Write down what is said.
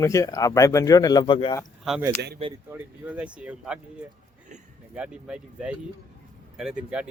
છે. આ ભાઈબંધ રહ્યો ને, લગભગ આ સામે જારી બારી તોડી ગયો જાય છે એવું લાગે છે. ને ગાડી માગી જાય છે ઘરેથી ગાડી.